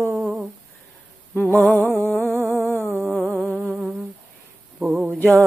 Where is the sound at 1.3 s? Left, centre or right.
Left.